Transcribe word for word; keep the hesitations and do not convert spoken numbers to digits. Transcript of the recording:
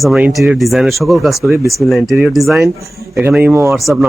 আমরা ইন্টেরিয়র ডিজাইনের সকল কাজ করি, বিসমিল্লাহ ইন্টেরিয়র ডিজাইন। এখানে ইমো, হোয়াটসঅ্যাপ।